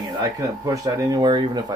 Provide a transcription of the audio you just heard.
it. I couldn't push that anywhere, even if I